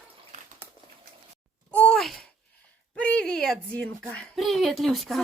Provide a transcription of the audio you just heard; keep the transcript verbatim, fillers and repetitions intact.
Ой, привіт, Зінка. Привіт, Люська.